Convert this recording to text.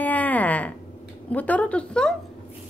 야, 뭐 떨어졌어?